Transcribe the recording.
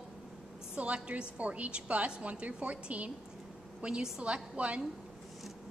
Selectors for each bus, 1 through 14. When you select one,